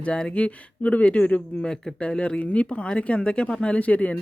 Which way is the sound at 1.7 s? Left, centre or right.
Centre.